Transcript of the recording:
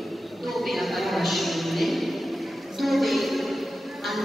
Dove la parola scende, dove.